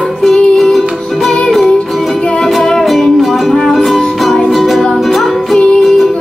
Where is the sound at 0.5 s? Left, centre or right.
Centre.